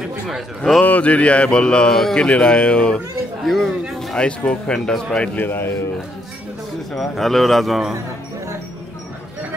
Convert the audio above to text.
ओ JD आयो बल्ल, के लिएर आयो? यो आइस कोक, फ्यान्टा, स्प्राइट लिएर आयो। हेलो राजमा।